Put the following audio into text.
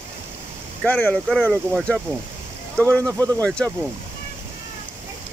Cárgalo, cárgalo como el Chapo. Tómale una foto con el Chapo.